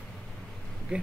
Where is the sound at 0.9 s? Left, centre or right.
Centre.